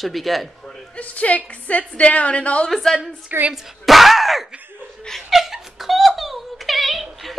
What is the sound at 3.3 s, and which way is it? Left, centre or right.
Speech, right.